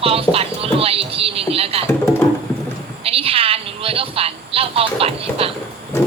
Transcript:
ความฝันหนูรวยอีกทีหนึ่งแล้วกัน อันนี้ทานหนูรวยก็ฝันเล่าความฝันให้ฟัง